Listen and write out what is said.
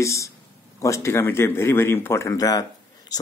Causticum is a very, very important drug.